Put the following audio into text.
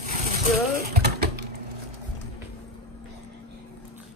Jug.